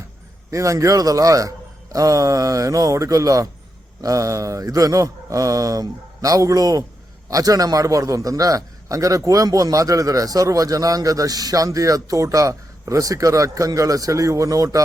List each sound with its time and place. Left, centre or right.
0.5 s a man's voice: right